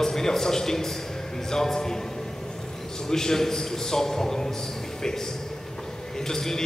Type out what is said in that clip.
Many of such things result in solutions to solve problems we face. Interestingly,